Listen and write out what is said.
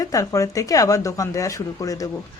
তারপরের থেকে আবার দোকান দেওয়া শুরু করে দেবো।